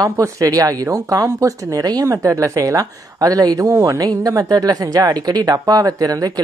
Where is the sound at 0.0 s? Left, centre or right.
Right.